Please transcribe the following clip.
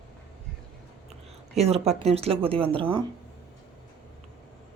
இது ஒரு 10 நிமிஷத்தில் கொதி வந்துடும்.